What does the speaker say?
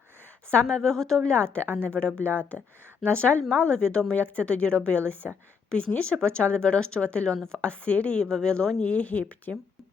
Саме виготовляти, а не виробляти. На жаль, мало відомо, як це тоді робилося. Пізніше почали вирощувати льон в Асирії, Вавилоні, Єгипті.